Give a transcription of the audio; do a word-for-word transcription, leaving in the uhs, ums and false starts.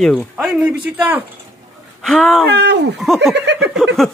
You. Ay, may bisita. How?